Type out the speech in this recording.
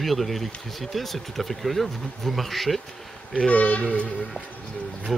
De l'électricité, c'est tout à fait curieux. Vous marchez et vos